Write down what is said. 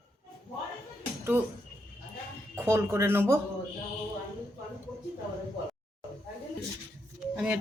একটু খোল করে নেব। আমি।